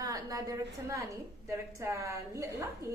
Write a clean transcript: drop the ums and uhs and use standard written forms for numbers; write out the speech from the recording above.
Na director nani? Director.